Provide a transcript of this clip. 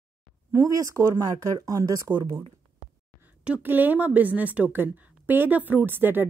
Move your score marker on the scoreboard. To claim a business token, pay the fruits that are